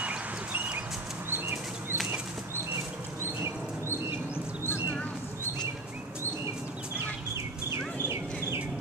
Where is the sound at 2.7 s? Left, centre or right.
Right.